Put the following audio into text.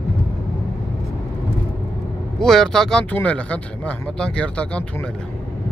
Ու հերթական թունելը, խնդրեմ, հա, մտանք հերթական թունելը։